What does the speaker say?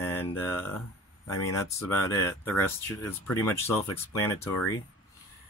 And I mean, that's about it. The rest is pretty much self-explanatory.